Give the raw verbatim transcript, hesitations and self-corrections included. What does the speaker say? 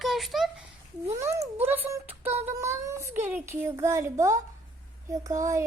Arkadaşlar, bunun burasını tıklamanız gerekiyor galiba. Yok, hayır.